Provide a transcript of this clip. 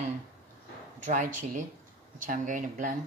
And dry chili, which I'm going to blend.